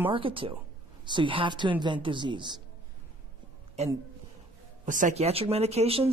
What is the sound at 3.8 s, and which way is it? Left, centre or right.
Speech, centre.